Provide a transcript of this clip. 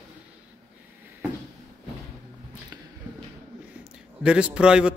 There is private.